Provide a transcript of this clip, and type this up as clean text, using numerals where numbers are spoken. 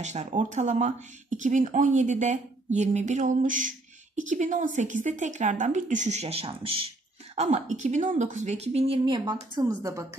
Ortalama 2017'de 21 olmuş. 2018'de tekrardan bir düşüş yaşanmış. Ama 2019 ve 2020'ye baktığımızda bakın.